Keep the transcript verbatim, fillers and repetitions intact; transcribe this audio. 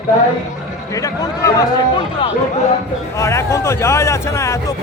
এটা কোন ক্লাব আসছে, কোন ক্লাব? আর এখন তো যাওয়া যাচ্ছে না এত।